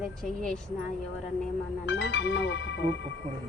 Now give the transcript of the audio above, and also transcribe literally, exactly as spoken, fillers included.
చెయ్యి వేసినా ఎవరన్నా ఏమన్నా అన్న ఒప్పుకోడు. ఒప్పుకోడు.